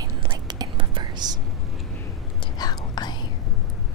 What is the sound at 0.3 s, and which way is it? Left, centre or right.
Whispering, right.